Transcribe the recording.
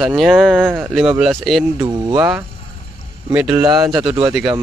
Nya 15 in 2 middlean 1234.